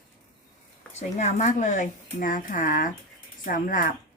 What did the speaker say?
สวยงามมากเลยนะคะสำหรับ